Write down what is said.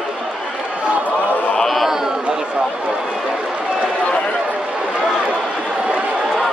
Another foul.